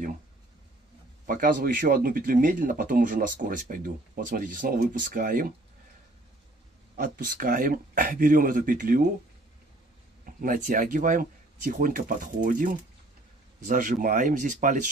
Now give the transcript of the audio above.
Показываю еще одну петлю медленно, потом уже на скорость пойду. Вот смотрите, снова выпускаем, отпускаем, берем эту петлю, натягиваем, тихонько подходим, зажимаем здесь палец.